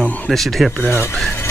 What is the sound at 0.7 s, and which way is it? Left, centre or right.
Speech, left.